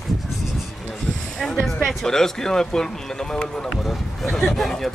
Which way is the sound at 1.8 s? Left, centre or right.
Centre.